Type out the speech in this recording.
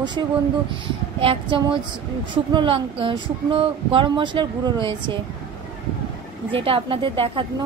অবশ্যই বন্ধু 1 চামচ শুকনো গরম মশলার গুঁড়ো রয়েছে, যেটা আপনাদের দেখানো।